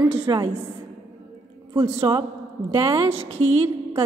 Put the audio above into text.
And rice. Full stop. Dash kheer.